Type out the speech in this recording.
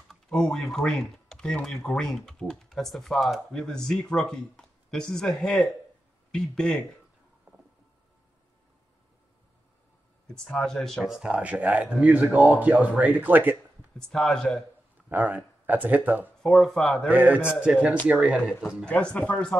Oh, we have green. Damn, we have green. Ooh. That's the 5. We have a Zeke rookie. This is a hit. Be big. It's Tajae Sharpe. It's Tajay. I had the music all. I was ready to click it. It's Tajay. All right. That's a hit, though. 4 of 5. There we have Tennessee already had a hit. Doesn't matter. Guess the first.